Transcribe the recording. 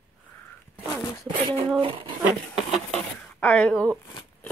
I guess I put it in a little. Alright, well,